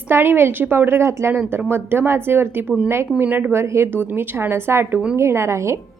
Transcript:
पिस्ता आणि वेलची पावडर घातल्यानंतर मध्यम आचेवरती पुन्हा एक मिनिटभर हे दूध मी छान असं आटवून घेणार आहे.